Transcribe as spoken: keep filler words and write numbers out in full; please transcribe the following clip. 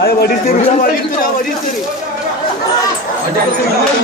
വടി.